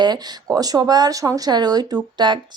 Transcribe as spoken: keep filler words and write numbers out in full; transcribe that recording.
সবার সংসারে ওই টুকটাক।